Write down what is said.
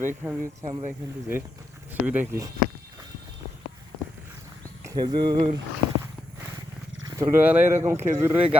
এখান দিচ্ছে, আমরা এখান থেকে যাই, সুবিধা কি? খেজুর, ছোটবেলায় এরকম খেজুরের।